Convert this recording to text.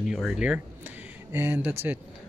You earlier. And that's it.